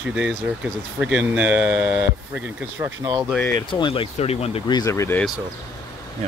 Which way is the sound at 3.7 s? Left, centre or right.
Left.